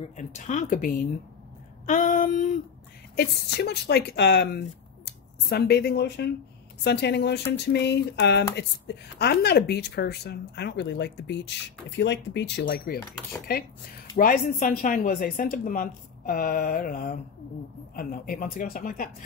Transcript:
And tonka bean. It's too much like sunbathing lotion, suntanning lotion to me. I'm not a beach person. I don't really like the beach. If you like the beach, you like Rio Beach, okay? Rise and Sunshine was a scent of the month, I don't know, 8 months ago, something like that.